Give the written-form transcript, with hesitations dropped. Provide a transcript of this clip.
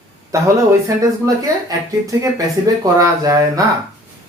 তাহলে ওই সেন্টেন্সগুলোকে অ্যাক্টিভ থেকে প্যাসিভে করা যায় না।